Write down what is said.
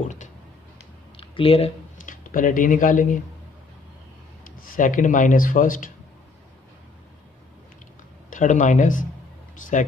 Clear है? तो पहले डी निकालेंगे, second minus first, third minus second.